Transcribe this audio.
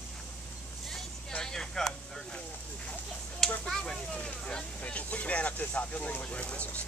Take your cut. Work with Wendy for this. Yeah. Put your van up to the top. He'll tell you what to do.